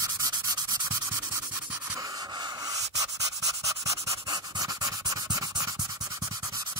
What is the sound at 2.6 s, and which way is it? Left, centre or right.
Pant, right.